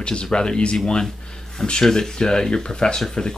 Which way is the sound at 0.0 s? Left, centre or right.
Centre.